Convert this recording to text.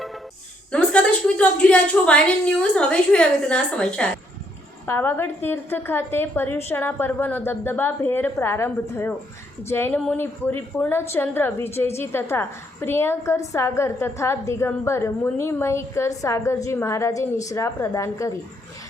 નમસ્કાર દર્શક મિત્રો, આપ જોઈ રહ્યા છો વાયએનએન ન્યૂઝ. હવે જોઈએ અગત્યના સમાચાર. પાવાગઢ તીર્થ ખાતે પર્યુષણા પર્વનો દબદબાભેર પ્રારંભ થયો. જૈન મુનિ પૂર્ણચંદ્ર વિજયજી તથા પ્રિયંકર સાગર તથા દિગંબર મુનિમયકર સાગરજી મહારાજે નિશ્રા પ્રદાન કરી.